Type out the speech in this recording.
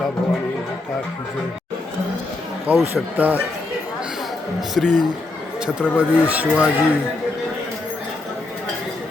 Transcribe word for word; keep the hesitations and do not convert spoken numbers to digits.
भवानी माता की जय. पाहू शकता, श्री छत्रपती शिवाजी.